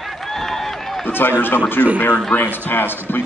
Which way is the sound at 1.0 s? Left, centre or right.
Left.